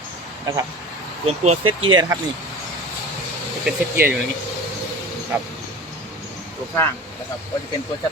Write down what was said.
นะครับ ส่วนตัวเซตเกียร์นะครับนี่ จะเป็นเซตเกียร์อยู่อย่างนี้ ครับ ตัวข้างนะครับ ก็จะเป็นตัวชัต